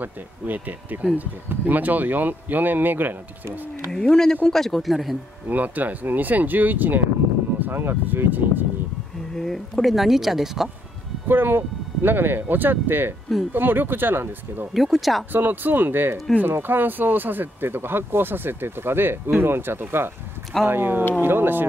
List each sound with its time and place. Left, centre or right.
0.0 s speech: right
4.0 s speech: centre
5.5 s speech: right
9.3 s speech: centre
11.2 s speech: right
14.7 s speech: centre
15.3 s speech: right